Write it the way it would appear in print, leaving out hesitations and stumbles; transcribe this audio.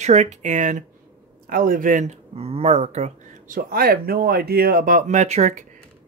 And I live in America, so I have no idea about metric.